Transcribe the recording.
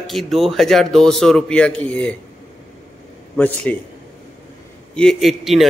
की 2200 रुपया की है मछली। ये 89।